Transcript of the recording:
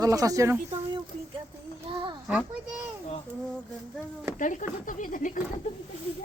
Lakas yan, oh. Kita mo yung pink, ate. Huh? Ako din. Oh, ganda no. Talikod sa tabi, talikod sa tabi.